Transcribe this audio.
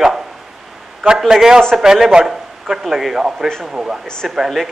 Cut लगेगा उससे पहले बॉडी कट लगेगा, ऑपरेशन होगा इससे पहले।